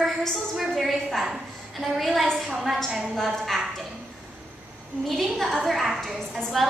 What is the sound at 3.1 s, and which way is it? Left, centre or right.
Speech, centre.